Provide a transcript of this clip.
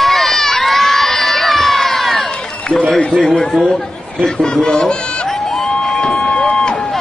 Number 18 went forward, kick for the Bulldogs.